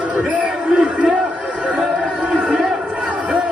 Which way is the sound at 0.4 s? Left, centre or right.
Right.